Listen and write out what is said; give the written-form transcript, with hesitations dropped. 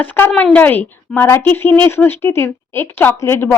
नमस्कार मंडळी, मराठी सिनेसृष्टीतील एक चॉकलेट बॉय.